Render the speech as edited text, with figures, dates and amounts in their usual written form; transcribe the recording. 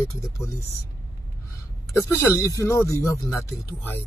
With the police, especially if you know that you have nothing to hide.